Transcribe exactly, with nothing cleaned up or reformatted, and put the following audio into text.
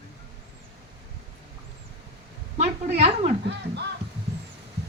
ಮಾಡ್ಕೊಡು, ಯಾರು ಮಾಡ್ಕೊಡ್ತಾರೆ?